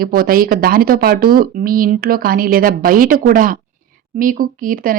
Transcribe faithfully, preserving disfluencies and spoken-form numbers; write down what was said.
పోతాయి. ఇక దానితో పాటు మీ ఇంట్లో కానీ లేదా బయట కూడా మీకు కీర్తన.